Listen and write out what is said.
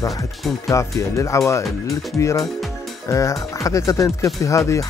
راح تكون كافية للعوائل الكبيرة. حقيقة تكفي هذه.